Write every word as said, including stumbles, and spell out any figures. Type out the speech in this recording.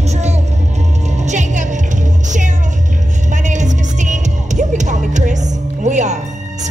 Drew, Jacob, Cheryl. My name is Christine. You can call me Chris. We are.